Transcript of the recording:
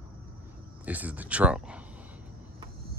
This is the trunk.